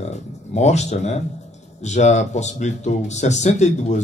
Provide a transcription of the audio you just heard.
mostra, né, já possibilitou 62